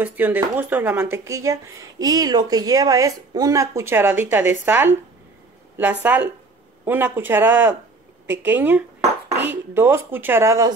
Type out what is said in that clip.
Cuestión de gustos la mantequilla. Y lo que lleva es una cucharadita de sal. La sal, una cucharada pequeña y 2 cucharadas.